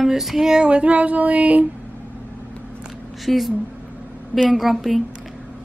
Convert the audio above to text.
I'm just here with Rosalie. She's being grumpy.